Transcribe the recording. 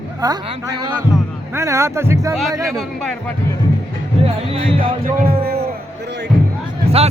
हा? नाही नाही, आता शिक्षा नाही काय? बाहेर पाठवलं.